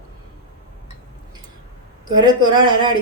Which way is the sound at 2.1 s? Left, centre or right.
Centre.